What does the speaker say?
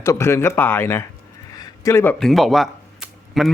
จบ turn ก็ตายนะ ก็เลยแบบถึงบอกว่า